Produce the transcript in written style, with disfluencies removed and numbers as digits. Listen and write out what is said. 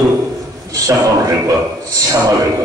སེམས་ཁམས་རིག་པ། ཚད་མ་རིག་པ།